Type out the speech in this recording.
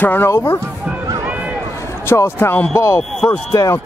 Turnover. Charlestown ball, first down.